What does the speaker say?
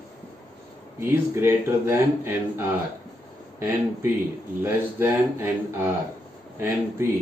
is greater than NR, NP less than NR, NP.